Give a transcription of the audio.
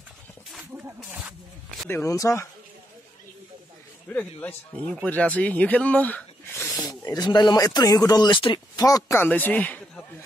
हुनुहुन्छ। हिउँ परिरहेको छ, हिउँ खेल्नु न। रेशम दाइलाई म यत्रो हिउँको डल्लो यस्तरी फक्क हान्दैछु।